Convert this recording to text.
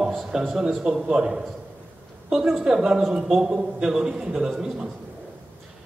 Canciones folclóricas. ¿Podría usted hablarnos un poco del origen de las mismas?